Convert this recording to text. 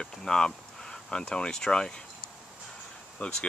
Knob on Tony's trike. Looks good.